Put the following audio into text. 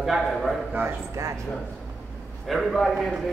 Got that, right? Gotcha. Gotcha. Everybody in here.